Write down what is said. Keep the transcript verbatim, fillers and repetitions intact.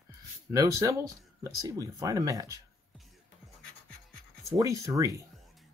No symbols. Let's see if we can find a match. forty-three.